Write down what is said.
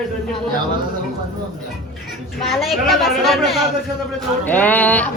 मला एकटा बसणार नाही. ए.